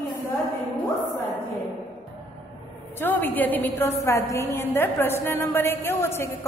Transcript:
અંદર તેનું સ્વાધ્યાય. જો વિદ્યાર્થી મિત્રો, સ્વાધ્યાયની અંદર પ્રશ્ન નંબર 1 એવો છે કે